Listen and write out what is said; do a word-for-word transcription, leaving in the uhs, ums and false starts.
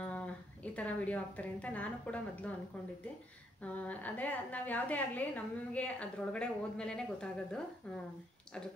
ಈ ಥರ ವಿಡಿಯೋ ಹಾಕ್ತಾರೆ ಅಂತ ನಾನು ಕೂಡ ಮೊದಲು ಅಂದ್ಕೊಂಡಿದ್ದೆ. ಅದೇ ನಾವು ಯಾವುದೇ ಆಗಲಿ ನಮಗೆ ಅದರೊಳಗಡೆ ಹೋದ್ಮೇಲೆ ಗೊತ್ತಾಗೋದು ಅದ್ರ.